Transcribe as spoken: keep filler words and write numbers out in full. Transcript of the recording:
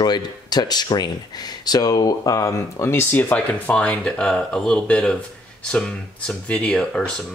Touchscreen. So um, let me see if I can find uh, a little bit of some some video or some.